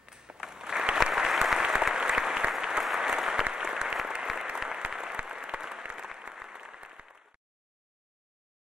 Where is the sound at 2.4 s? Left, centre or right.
Right.